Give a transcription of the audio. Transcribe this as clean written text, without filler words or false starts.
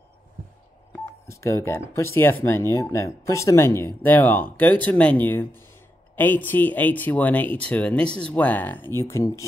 Let's go again. Push the F menu. No, push the menu. There are. Go to menu 80, 81, 82. And this is where you can